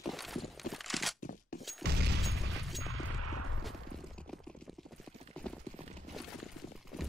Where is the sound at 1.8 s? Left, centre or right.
Right.